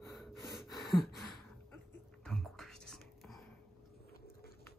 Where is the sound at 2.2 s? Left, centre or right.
Centre.